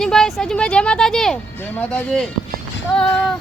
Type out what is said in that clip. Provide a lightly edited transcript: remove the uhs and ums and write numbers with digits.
સચિનભાઈ, જય માતાજી. જય માતાજી. તો.